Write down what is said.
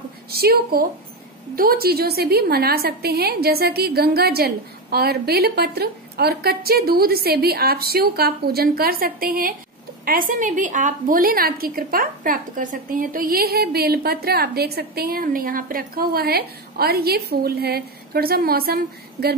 शिव को दो चीजों से भी मना सकते हैं, जैसा कि गंगा जल और बेलपत्र और कच्चे दूध से भी आप शिव का पूजन कर सकते हैं। तो ऐसे में भी आप भोलेनाथ की कृपा प्राप्त कर सकते हैं। तो ये है बेलपत्र, आप देख सकते हैं हमने यहाँ पे रखा हुआ है, और ये फूल है। थोड़ा सा मौसम गर्मी।